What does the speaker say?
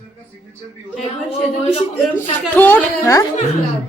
ঠোঁট, হ্যাঁ।